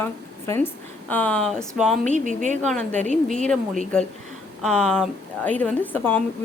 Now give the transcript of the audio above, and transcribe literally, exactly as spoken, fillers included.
Friends, சுவாமி விவேகானந்தரின் வீரமொழிகள். இது வந்து சுவாமி.